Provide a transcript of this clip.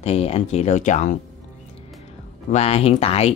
Thì anh chị lựa chọn. Và hiện tại.